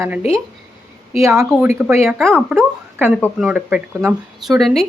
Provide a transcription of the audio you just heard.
ఈ ఆకు ఉడికిపోయాక అప్పుడు కందిపప్పును ఉడకపెట్టుకుందాం. చూడండి.